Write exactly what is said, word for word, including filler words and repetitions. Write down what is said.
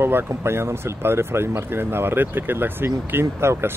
Va acompañándonos el padre Efraín Martínez Navarrete, que es la quinta ocasión.